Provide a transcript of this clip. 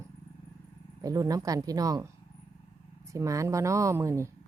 ไปลุ้นนำกันพี่น้อง สิหมานบ่น้อมื้อนี้